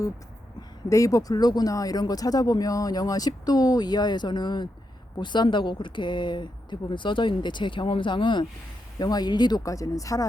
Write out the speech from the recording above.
네이버 블로그나 이런 거 찾아보면 영하 10도 이하에서는 못 산다고 그렇게 대부분 써져 있는데, 제 경험상은 영하 1, 2도까지는 살아요.